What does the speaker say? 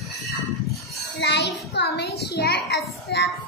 Like, comment, share.